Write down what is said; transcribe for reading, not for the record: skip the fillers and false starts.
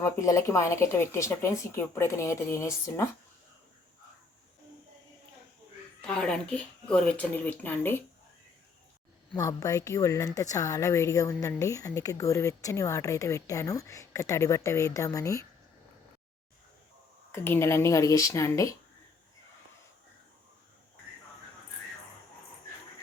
మా పిల్లలకి మా ఆయనకైతే పెట్టేసిన ఫ్రెండ్స్. ఇంక ఎప్పుడైతే నేనైతే తినేస్తున్నా. తాగడానికి గోరువెచ్చని నీళ్ళు పెట్టినా అండి. మా అబ్బాయికి ఒళ్ళంతా చాలా వేడిగా ఉందండి, అందుకే గోరువెచ్చని వాటర్ అయితే పెట్టాను. ఇంకా తడిబట్ట వేద్దామని ఇంకా గిన్నెలన్నీ కడిగేసిన అండి.